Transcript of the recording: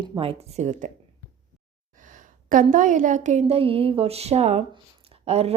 ಮಾಹಿತಿ ಸಿಗುತ್ತೆ. ಕಂದಾಯ ಇಲಾಖೆಯಿಂದ ಈ ವರ್ಷ.